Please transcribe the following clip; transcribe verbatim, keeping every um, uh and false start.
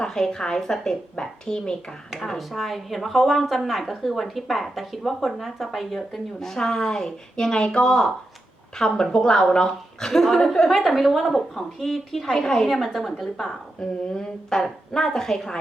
คล้ายๆ step แบบที่อเมริกาอ่า นั่นเอง ใช่ เห็นว่าเขาวางจำหน่ายก็คือวันที่ แปด แต่คิดว่าคนน่าจะไปเยอะกันอยู่นะ ใช่ ยังไงก็ทำเหมือนพวกเราเนาะ ไม่แต่ไม่รู้ว่าระบบของที่ที่ไทย ที่ไทย กับที่เนี่ยมันจะเหมือนกันหรือเปล่า อืมแต่น่าจะคล้าย